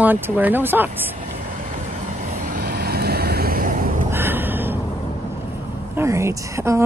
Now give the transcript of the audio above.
Want to wear no socks. All right.